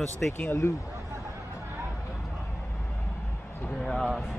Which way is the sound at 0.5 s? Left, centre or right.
Left.